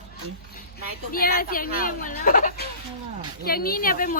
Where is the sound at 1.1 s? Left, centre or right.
Left.